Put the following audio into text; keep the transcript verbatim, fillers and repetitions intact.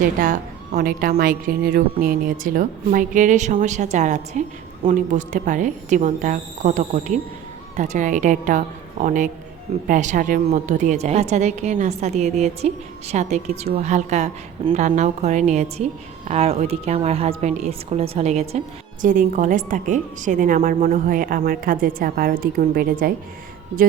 যেটা অনেকটা মাইগ্রেনের রূপ নিয়ে নিয়েছিল। মাইগ্রেনের সমস্যা যার আছে উনি বুঝতে পারে জীবনটা কত কঠিন। তাছাড়া এটা একটা অনেক প্রেশারের মধ্য দিয়ে যায়। বাচ্চাদেরকে নাস্তা দিয়ে দিয়েছি, সাথে কিছু হালকা রান্নাও করে নিয়েছি। আর ওইদিকে আমার হাজব্যান্ড স্কুলে চলে গেছেন। যেদিন কলেজ থাকে সেদিন আমার মনে হয় আমার কাজের চাপ আরও দ্বিগুণ বেড়ে যায়।